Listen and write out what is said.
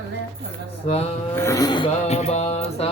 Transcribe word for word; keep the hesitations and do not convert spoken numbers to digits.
Sai Baba.